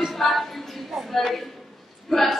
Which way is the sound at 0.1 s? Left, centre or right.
Centre.